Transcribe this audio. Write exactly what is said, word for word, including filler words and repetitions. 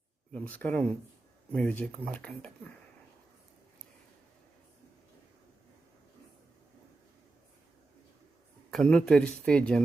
నమస్కారం, మీ విజయ్ కుమార్ కంటే. కన్ను తెరిస్తే జనం.